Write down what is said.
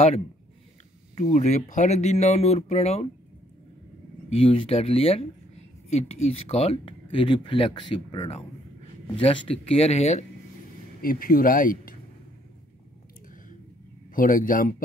Verb to refer the noun or pronoun used earlier, it is called reflexive pronoun. Just care here, if you write, for example,